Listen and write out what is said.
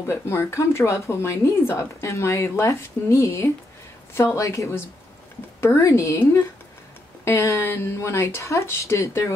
Bit more comfortable, I pulled my knees up, and my left knee felt like it was burning, and when I touched it, there